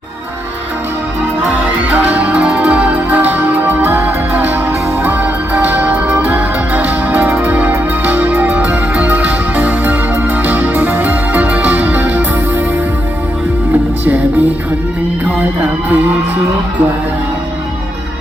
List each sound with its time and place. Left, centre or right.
1.9 s music: right
2.3 s music: right
5.5 s music: right